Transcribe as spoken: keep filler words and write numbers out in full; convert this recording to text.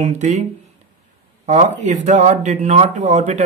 घूमती, if the earth did not orbit.